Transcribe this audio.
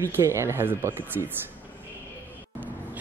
80K, and it has the bucket seats.